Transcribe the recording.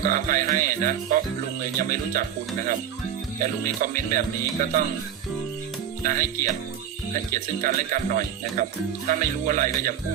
ก็อภัยให้นะเพราะลุงเองยังไม่รู้จักคุณนะครับ แต่ลุงมีคอมเมนต์แบบนี้ก็ต้อง นะให้เกียรติซึ่งกันและกันหน่อยนะครับ ถ้าไม่รู้อะไรก็อย่าพูด